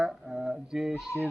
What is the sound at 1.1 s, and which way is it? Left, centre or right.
Speech, left.